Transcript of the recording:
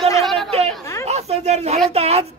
विनंती आहे. असं जर झालं तर आज.